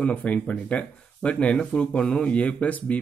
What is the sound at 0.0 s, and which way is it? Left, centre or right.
Speech, centre.